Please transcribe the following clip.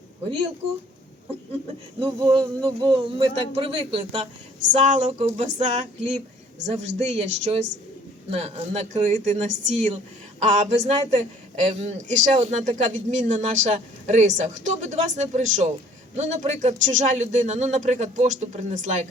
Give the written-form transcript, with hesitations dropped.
Горілку. Ну, бо ми так привикли, та сало, ковбаса, хліб, завжди є щось накрити на стіл. А ви знаєте, і ще одна така відмінна наша риса. Хто би до вас не прийшов? Ну, наприклад, чужа людина, ну, наприклад, пошту принесла.